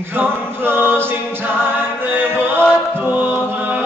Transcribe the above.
Come closing time, they would pull her.